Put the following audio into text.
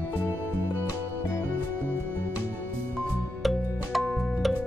(no speech)